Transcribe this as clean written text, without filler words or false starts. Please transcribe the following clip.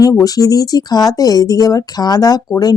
বসিয়ে দিয়েছি খাওয়াতে, এদিকে আবার খাওয়া দাওয়া করে।